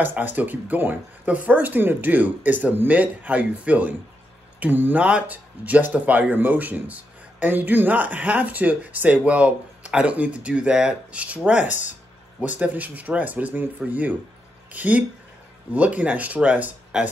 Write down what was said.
I still keep going. The first thing to do is to admit how you're feeling. Do not justify your emotions. And you do not have to say, well, I don't need to do that. Stress. What's the definition of stress? What does it mean for you? Keep looking at stress as